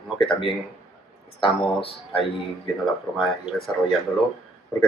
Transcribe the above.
¿no? Que también estamos ahí viendo la forma de ir desarrollándolo, porque